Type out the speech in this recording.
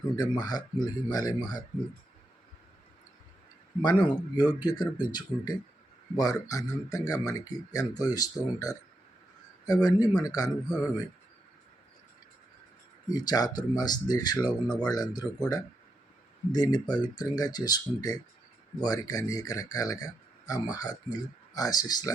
మహాత్ములు, హిమాలయ మహాత్ములు. మనం యోగ్యతను పెంచుకుంటే వారు అనంతంగా మనకి ఎంతో ఇస్తూ ఉంటారు. అవన్నీ మనకు అనుభవమే. ఈ చాతుర్మాస దీక్షలో ఉన్న వాళ్ళందరూ కూడా దీన్ని పవిత్రంగా చేసుకుంటే వారికి అనేక రకాలుగా ఆ మహాత్ములు ఆశీస్సులు.